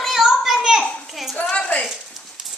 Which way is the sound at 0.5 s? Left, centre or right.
Centre.